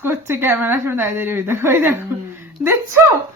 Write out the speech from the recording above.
করছে ক্যামেরার সামনে দাঁড়িয়ে দাঁড়িয়ে, ওই দেখো, ওই দেখো, দেখছো?